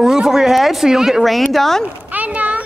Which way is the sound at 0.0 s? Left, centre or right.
Centre.